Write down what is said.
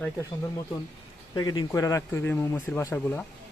রাইখা সুন্দর মতন প্যাকেটিং করে রাখতে হবে এই মৌমাছির বাসাগুলা।